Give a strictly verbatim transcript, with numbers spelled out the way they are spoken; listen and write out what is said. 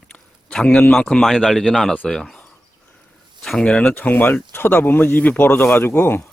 작년만큼 많이 달리지는 않았어요. 작년에는 정말 쳐다보면 입이 벌어져 가지고.